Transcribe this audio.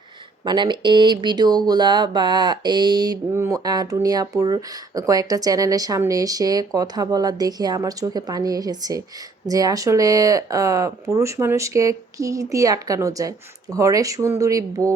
মানে আমি এই ভিডিওগুলা বা এই টুনিয়াপুর কয়েকটা চ্যানেলের সামনে এসে কথা বলা দেখে আমার চোখে পানি এসেছে যে আসলে পুরুষ মানুষকে কি দিয়ে আটকানো যায়। ঘরের সুন্দরী বউ।